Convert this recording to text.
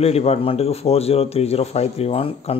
டிபார்ட்மெண்ட்டுக்கு 4030531.